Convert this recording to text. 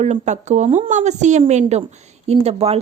பக்குவமும் அவசியம் வேண்டும். இந்த